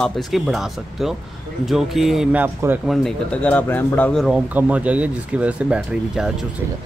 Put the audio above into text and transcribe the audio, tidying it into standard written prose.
आप इसकी बढ़ा सकते हो, जो कि मैं आपको रेकमेंड नहीं करता। अगर आप रैम बढ़ाओगे रोम कम हो जाएगी, जिसकी वजह से बैटरी भी ज़्यादा चूसेगा।